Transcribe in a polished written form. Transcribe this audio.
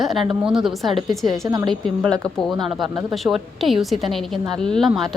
2-3 ദിവസം അടുപ്പിച്ച് തേച്ചാൽ നമ്മുടെ ഈ പിമ്പിളൊക്കെ പോകുമെന്നാണ് പറഞ്ഞത്. പക്ഷേ ഒറ്റ യൂസിൽ തന്നെ എനിക്ക് നല്ല മാറ്റം.